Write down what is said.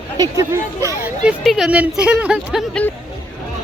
50ಗೆ ಒಂದೇನು ಸೇಲ್ ಮಾಡ್ತಂದಲ್ಲ.